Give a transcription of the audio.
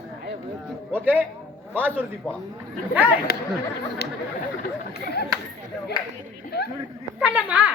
Okay, வா சுருதி போலாம். கண்ணம்மா.